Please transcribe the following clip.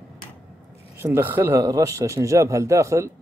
شن دخلها الرشة، شن جابها لداخل.